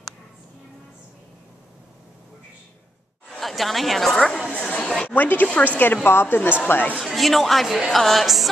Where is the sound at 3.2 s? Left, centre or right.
Centre.